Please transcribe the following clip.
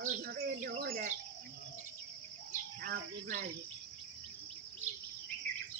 പോലെ.